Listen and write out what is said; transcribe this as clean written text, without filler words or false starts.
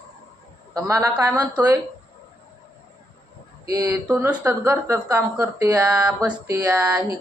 तर मला काय म्हणतोय की तू नुसतंच घरचंच काम करते या, बसते या, हे.